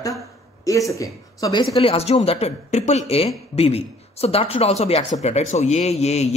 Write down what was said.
A's came. So basically assume that triple A B B. So that should also be accepted, right? So A, A,